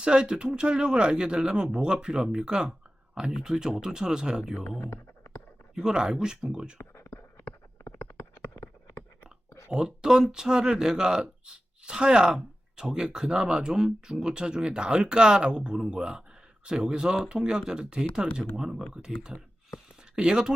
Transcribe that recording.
Insight, 통찰력을 알게 되려면 뭐가 필요합니까? 아니, 도대체 어떤 차를 사야 돼요? 이걸 알고 싶은 거죠. 어떤 차를 내가 사야 저게 그나마 좀 중고차 중에 나을까라고 보는 거야. 그래서 여기서 통계학자들 데이터를 제공하는 거야. 그 데이터를. 얘가 통